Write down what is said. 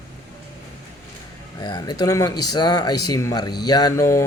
Ayan. Ito namang isa ay si Mariano.